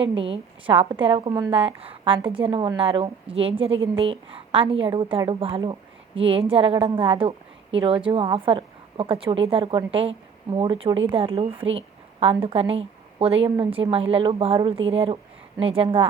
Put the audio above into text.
ఏంటండి షాపు తెరవకముందా అంత జనం ఉన్నారు, ఏం జరిగింది అని అడుగుతాడు బాలు. ఏం జరగడం కాదు, ఈరోజు ఆఫర్, ఒక చుడీదార్ కొంటే 3 చుడీదార్లు ఫ్రీ, అందుకని ఉదయం నుంచి మహిళలు బారులు తీరారు. నిజంగా.